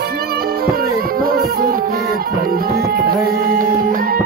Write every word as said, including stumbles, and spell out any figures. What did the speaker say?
सुरेको सुर्के खै खै।